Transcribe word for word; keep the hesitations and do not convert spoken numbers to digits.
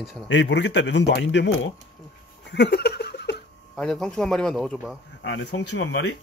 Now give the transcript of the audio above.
괜찮아. 에이, 모르겠다. 내 돈도 아닌데 뭐. 아니야, 성충 한 마리만 넣어줘봐. 안에 성충 한 마리?